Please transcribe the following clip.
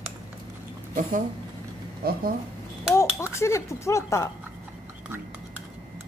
아하, 아하. 어, 확실히 부풀었다.